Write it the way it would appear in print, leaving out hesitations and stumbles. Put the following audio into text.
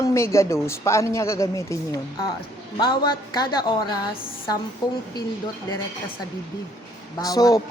Megadose, paano niya gagamitin yun? Bawat kada oras, 10 pindot direkta sa bibig. Bawat So,